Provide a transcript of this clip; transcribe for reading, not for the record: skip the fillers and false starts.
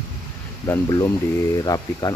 Dan belum dirapikan.